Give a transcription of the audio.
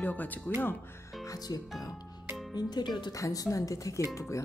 가지고요. 아주 예뻐요. 인테리어도 단순한데 되게 예쁘고요.